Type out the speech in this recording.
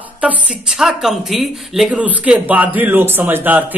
तब शिक्षा कम थी, लेकिन उसके बाद भी लोग समझदार थे।